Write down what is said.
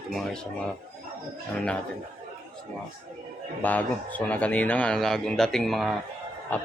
Mga isa mga ano natin, sa mga bago. So na kanina nga, bagong dating mga.